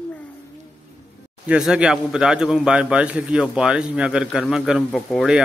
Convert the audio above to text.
जैसा कि आपको बता चुका हूँ, बाहर बारिश लगी और बारिश में अगर गर्मा गर्म पकौड़े।